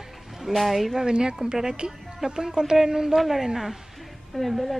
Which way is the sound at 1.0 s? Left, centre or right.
Right.